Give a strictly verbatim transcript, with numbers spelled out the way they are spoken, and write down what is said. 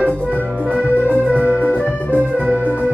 (no speech)